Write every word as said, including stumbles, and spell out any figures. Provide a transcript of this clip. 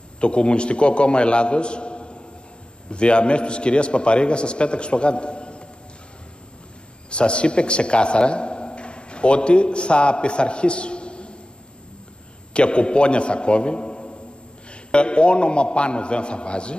Το Κομμουνιστικό Κόμμα Ελλάδος, διαμέσου της κυρίας Παπαρήγα, σας πέταξε το γάντι. Σας είπε ξεκάθαρα ότι θα απειθαρχήσει και κουπόνια θα κόβει, όνομα πάνω δεν θα βάζει.